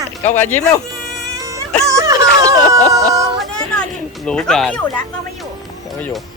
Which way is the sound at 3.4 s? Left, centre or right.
Centre.